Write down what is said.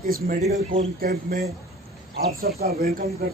इस medical camp में आप सबका welcome.